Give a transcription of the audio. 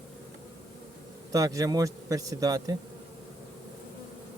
Так, вже можете тепер сідати.